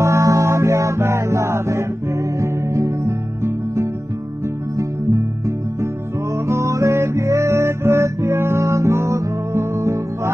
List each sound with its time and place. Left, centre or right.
0.0 s music: right
6.3 s music: right